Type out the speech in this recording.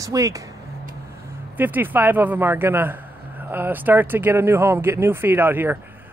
This week, 55 of them are gonna start to get a new home, get new feet out here.